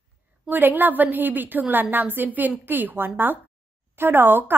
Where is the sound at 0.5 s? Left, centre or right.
Right.